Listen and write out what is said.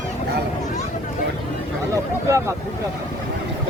હાલો, ફુગામાં ફુગામાં.